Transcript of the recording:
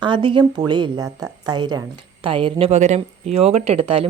അധികം പുളിയില്ലാത്ത തൈരാണ്. തൈരിന് പകരം യോഗട്ട് എടുത്താലും.